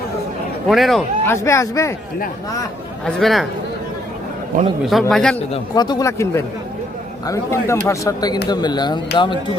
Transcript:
15 আসবে? আসবে না, আসবে না। অনেক বেশি। তো ভাইজান, কতগুলা কিনবেন? আমি কিনতাম 5-7টা কিনতাম বললে, এখন দাম একটু।